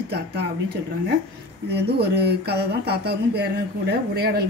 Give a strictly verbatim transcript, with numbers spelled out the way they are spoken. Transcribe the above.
தாத்தா அப்படின்னு சொல்கிறாங்க. இது வந்து ஒரு கதை தான், தாத்தாவுக்கும் பேரனுக்கும் கூட உரையாடல்.